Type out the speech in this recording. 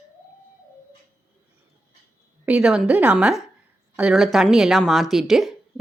இதை வந்து நாம் அதில் உள்ள தண்ணியெல்லாம் மாற்றிட்டு.